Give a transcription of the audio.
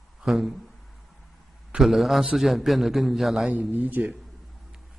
很可能让事件变得更加难以理解。